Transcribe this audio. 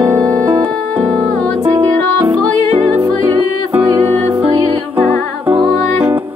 Take it all for you, for you, for you, for you, my boy.